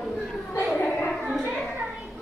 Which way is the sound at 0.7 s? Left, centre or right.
Left.